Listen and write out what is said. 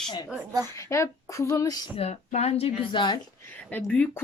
Evet. Burada. Ya kullanışlı. Bence güzel. Büyük.